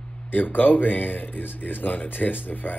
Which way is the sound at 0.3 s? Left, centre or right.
Left.